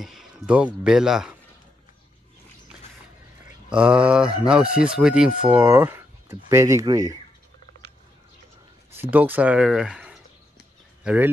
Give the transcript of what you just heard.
Dog Bella. Now she's waiting for the pedigree. See, dogs are really